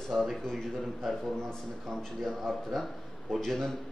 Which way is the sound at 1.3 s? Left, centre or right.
Centre.